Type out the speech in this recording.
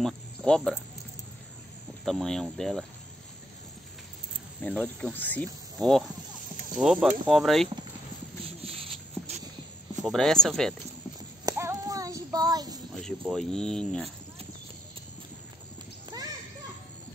Uma cobra. O tamanhão dela. Menor do que um cipó. Oba, cobra aí. Cobra é essa, Vete? É uma jiboia. Uma jiboinha.